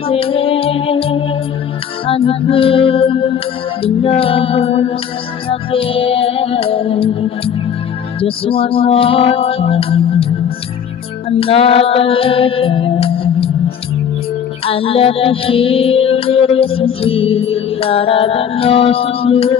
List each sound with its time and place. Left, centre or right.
0.1 s music: left
11.2 s music: left
14.7 s music: left